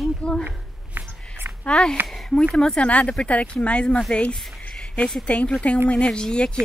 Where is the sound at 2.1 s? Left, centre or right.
Centre.